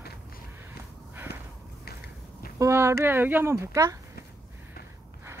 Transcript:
와, 루야 여기 한번 볼까?